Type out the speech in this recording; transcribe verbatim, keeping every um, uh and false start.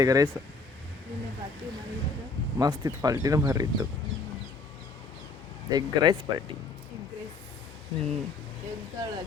Egg rice ಮಸ್ತ್ ಇತ್ತು, ಪಾರ್ಟಿನೂ ಭಾರಿ ಇತ್ತು. Egg rice party. ಹ್ಞೂ.